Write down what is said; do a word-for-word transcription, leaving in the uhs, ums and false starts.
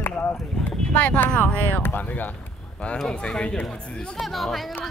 把你拍好黑哦。把那个、啊，把它弄成一个 U 字形，然后。